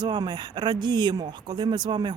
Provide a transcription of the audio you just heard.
З вами радіємо, коли ми з вами.